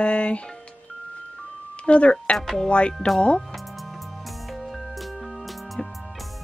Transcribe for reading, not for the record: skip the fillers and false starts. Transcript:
Another Applewhite doll. Yep.